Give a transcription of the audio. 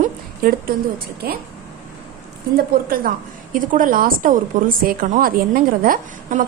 எடுத்துகிட்டு வந்து வச்சுருக்கேன். இந்த பொருட்கள் தான். இது கூட லாஸ்ட்டாக ஒரு பொருள் சேர்க்கணும். அது என்னங்கிறத நம்ம